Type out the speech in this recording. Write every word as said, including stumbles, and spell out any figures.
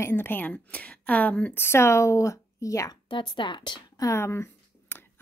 In the pan. Um, so yeah, that's that. Um,